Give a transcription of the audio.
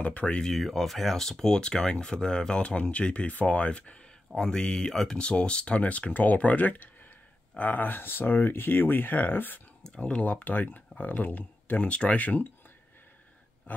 Another preview of how support's going for the Valeton GP5 on the open source Tonex controller project. So here we have a little update, a little demonstration.